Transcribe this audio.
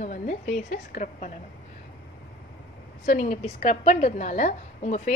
வந்து ஃபேஸை ஸ்க்ரப் பண்ணணும். ஸோ நீங்கள் இப்படி ஸ்க்ரப் பண்ணுறதுனால உங்கள்